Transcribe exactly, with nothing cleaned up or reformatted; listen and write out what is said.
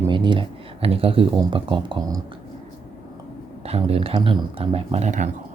เมตรนี่แหละ อันนี้ก็คือองค์ประกอบของ ทางเดินข้ามถนนตามแบบมาตรฐานของ